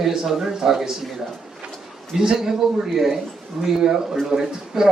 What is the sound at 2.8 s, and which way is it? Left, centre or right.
A man's voice, centre.